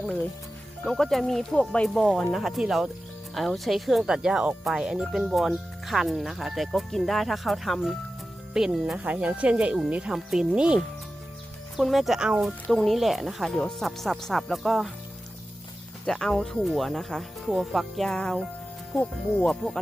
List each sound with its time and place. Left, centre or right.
0.0 s speech: centre
0.9 s speech: centre
1.9 s speech: centre
9.2 s speech: right
10.1 s speech: centre
10.5 s speech: centre
11.8 s speech: centre
12.7 s speech: centre
16.0 s speech: centre
18.1 s speech: centre
18.9 s speech: left